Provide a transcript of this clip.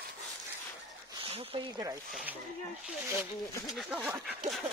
Ну, поиграй со мной. Я еще это великовато.